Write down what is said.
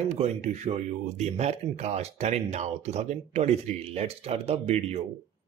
I'm going to show you the American Cars Turn In Now 2023. Let's start the video.